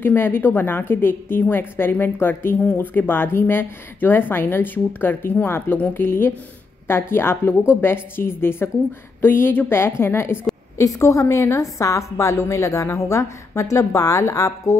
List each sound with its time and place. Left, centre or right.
0.0 s a woman's voice: left
10.8 s a woman's voice: left